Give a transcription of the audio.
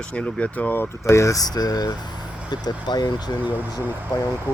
Też nie lubię, to tutaj jest pyte pajęczyn i olbrzymich pająków.